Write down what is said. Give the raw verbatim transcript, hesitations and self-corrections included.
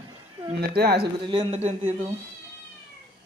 എന്നിട്ട് ആശുപത്രിയിൽ എന്നിട്ട് എന്ത് ചെയ്തു?